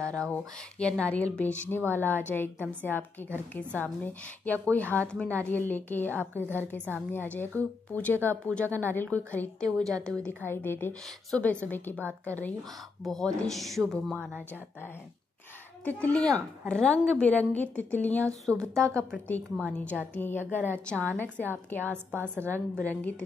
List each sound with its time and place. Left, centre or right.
0.3 s a woman's voice: centre
10.4 s a woman's voice: left
13.0 s speech: centre
15.8 s a woman's voice: left
18.5 s a woman's voice: right
19.6 s a woman's voice: centre